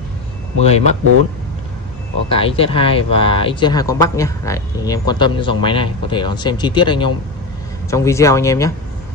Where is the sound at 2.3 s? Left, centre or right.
Centre.